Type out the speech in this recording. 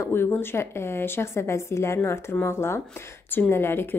Uyğun şəxs əvəzliklərini artırmaqla cümlələri.